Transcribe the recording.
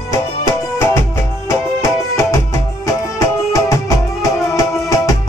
(no speech)